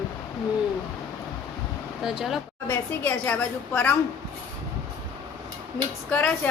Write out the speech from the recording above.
તો ચલો, બેસી ગયા છે. આ બાજુ પરમ મિક્સ કરે છે.